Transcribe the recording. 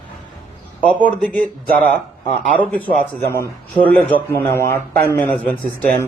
অপরদিকে যারা আরও কিছু আছে, যেমন শরীরের যত্ন নেওয়া, time management system.